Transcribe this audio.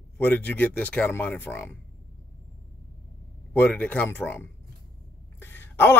Where did you get this kind of money from? Where did it come from? I would